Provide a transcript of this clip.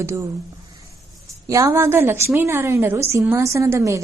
ಯಾವಾಗ ಲಕ್ಷ್ಮೀನಾರಾಯಣರು ಸಿಂಹಾಸನದ ಮೇಲೆ.